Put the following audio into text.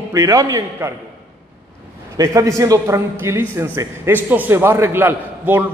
Cumplirá mi encargo. Le está diciendo, tranquilícense, esto se va a arreglar.